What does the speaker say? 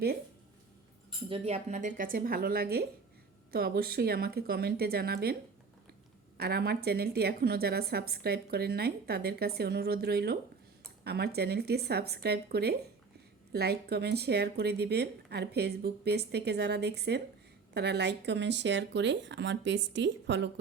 যদি আপনাদের কাছে ভালো লাগে তো অবশ্যই আমাকে কমেন্টে জানাবেন। আর আমার চ্যানেলটি এখনও যারা সাবস্ক্রাইব করেন নাই তাদের কাছে অনুরোধ রইল, আমার চ্যানেলটি সাবস্ক্রাইব করে like comment share করে দিবেন। আর ফেসবুক পেজ থেকে যারা দেখছেন তারা like comment share করে আমার পেজটি ফলো।